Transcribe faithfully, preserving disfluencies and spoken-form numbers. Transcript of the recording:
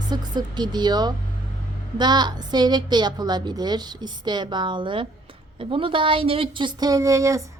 Sık sık gidiyor. Da seyrek de yapılabilir. İsteğe bağlı. Bunu da aynı üç yüz T L'ye.